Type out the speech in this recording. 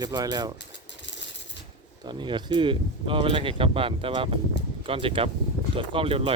รียบร้อยแล้ว ตอนนี้ก็คือรอเวลาให้กลับบ้าน แต่ว่ามันก่อนจะกลับตรวจความเรียบร้อย